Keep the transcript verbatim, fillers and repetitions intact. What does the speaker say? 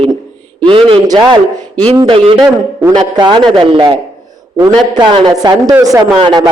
ஏனென்றால் இந்த இடம் உனக்கானதல்ல. உனக்கான சந்தோஷமான.